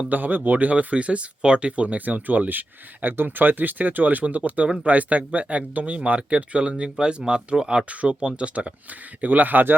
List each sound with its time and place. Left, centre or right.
0.1 s speech: right
9.2 s speech: right